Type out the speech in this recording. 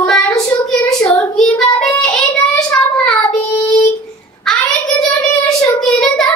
তোমার সুখের সঙ্গী পাবে, এটাই স্বাভাবিক। আরেকজনের সুখের।